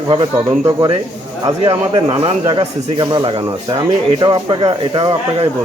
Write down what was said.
ভাবে তদন্ত করে। আজকে আমাদের নানান জায়গায় সিসি ক্যামেরা লাগানো আছে। আমি এটাও আপনাকে আমি।